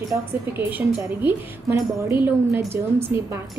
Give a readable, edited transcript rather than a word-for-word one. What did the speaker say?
detoxification జరిగి మన బాడీలో ఉన్న జర్మ్స్ని,